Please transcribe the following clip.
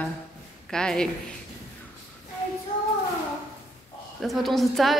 Kijk. Dat wordt onze tuin.